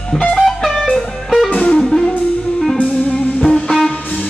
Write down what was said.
(no speech)